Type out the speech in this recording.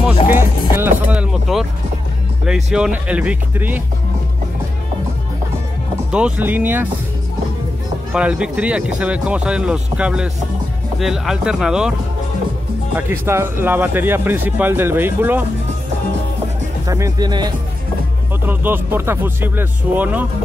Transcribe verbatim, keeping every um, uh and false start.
Vemos que en la zona del motor le hicieron el Big Three, dos líneas para el Big Three. Aquí se ve cómo salen los cables del alternador. Aquí está la batería principal del vehículo. También tiene otros dos portafusibles Suono.